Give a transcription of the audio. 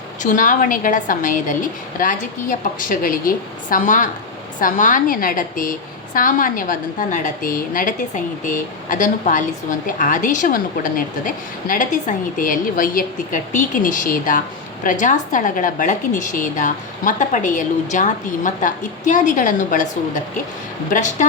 ಚುನಾವಣೆಗಳ ಸಮಯದಲ್ಲಿ ರಾಜಕೀಯ ಪಕ್ಷಗಳಿಗೆ ಸಾಮಾನ್ಯ ನಡತೆ, ಸಾಮಾನ್ಯವಾದಂಥ ನಡತೆ, ನಡತೆ ಸಂಹಿತೆ ಅದನ್ನು ಪಾಲಿಸುವಂತೆ ಆದೇಶವನ್ನು ಕೂಡ ನೀಡ್ತದೆ. ನಡತೆ ಸಂಹಿತೆಯಲ್ಲಿ ವೈಯಕ್ತಿಕ ಟೀಕೆ ನಿಷೇಧ, ಪ್ರಜಾಸ್ಥಳಗಳ ಬಳಕೆ ನಿಷೇಧ, ಮತ ಪಡೆಯಲು ಜಾತಿ, ಮತ ಇತ್ಯಾದಿಗಳನ್ನು ಬಳಸುವುದಕ್ಕೆ.